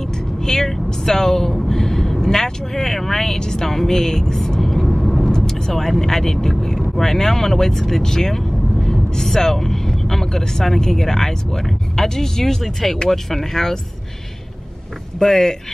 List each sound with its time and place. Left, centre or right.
0.0 s vehicle: centre
2.7 s speech: centre
4.6 s vehicle: centre
5.2 s vehicle: centre
5.7 s speech: centre
15.2 s speech: centre